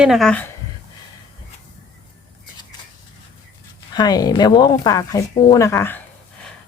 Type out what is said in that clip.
นะคะ ให้แม่วงฝากให้ปูนะคะ